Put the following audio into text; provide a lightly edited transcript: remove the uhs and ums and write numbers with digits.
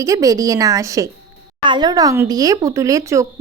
দিকে বেরিয়ে না আসে। কালো রং দিয়ে পুতুলের চোখ।